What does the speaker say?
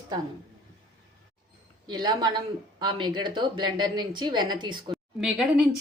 ఇలా మనం ఆ మిగడతో బ్లెండర్ నుంచి వెన్న తీసుకుని మిగడ నుంచి.